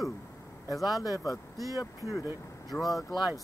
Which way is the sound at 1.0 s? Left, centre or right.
Left.